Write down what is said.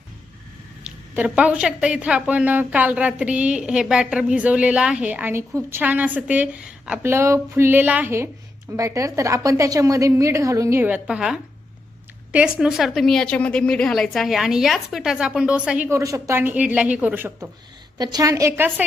तर पाहू शकता, इथं आपण काल रात्री हे बॅटर भिजवलेलं आहे आणि खूप छान असं ते आपलं फुललेलं आहे बॅटर. तर आपण त्याच्यामध्ये मीठ घालून घेऊयात. पहा, टेस्टनुसार तुम्ही याच्यामध्ये मीठ घालायचं आहे आणि याच पिठाचा आपण डोसाही करू शकतो आणि इडल्याही करू शकतो. तर छान एकाच.